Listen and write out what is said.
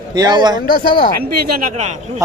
రెండో సభ. పంపించండి అక్కడ.